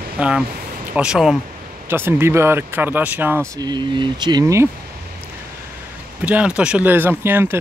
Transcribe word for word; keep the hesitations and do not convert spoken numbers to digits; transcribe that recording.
Um, oszołom Justin Bieber, Kardashians i ci inni. Powiedziałem, że to osiedle jest zamknięte.